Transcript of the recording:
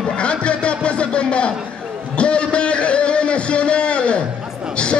Entre-temps, après ce combat, Goldberg, héros national.